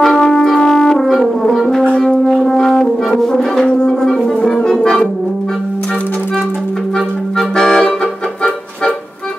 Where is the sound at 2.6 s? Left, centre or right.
Centre.